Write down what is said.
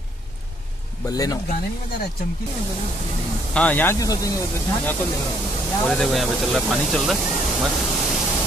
बल्ले नो गाने नहीं बजा रहा, चमकी। हाँ यहाँ क्यों सोचेंगे, यहाँ कौन देख रहा है? और देखो यहाँ पे चल रहा है, पानी चल रहा है मस्त।